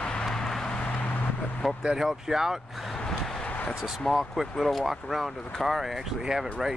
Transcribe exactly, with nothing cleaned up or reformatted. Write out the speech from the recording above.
I hope that helps you out. That's a small, quick little walk around of the car. I actually have it right